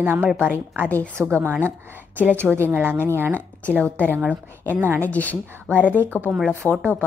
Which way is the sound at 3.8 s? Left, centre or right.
Left.